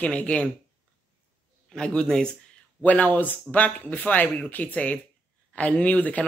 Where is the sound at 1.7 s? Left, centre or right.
Centre.